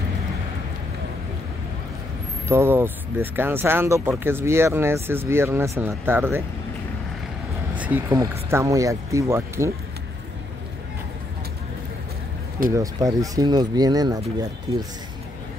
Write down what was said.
Todos descansando porque es viernes en la tarde. Sí, como que está muy activo aquí. Y los parisinos vienen a divertirse.